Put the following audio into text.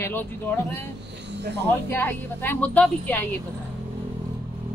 गहलोत जी दौड़ रहे हैं, माहौल क्या है ये बताएं, मुद्दा भी क्या है ये बताएं।